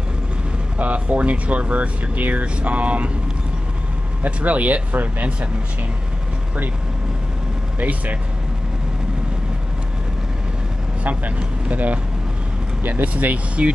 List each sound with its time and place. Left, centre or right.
0.7 s speech: right
4.2 s speech: right
11.7 s speech: right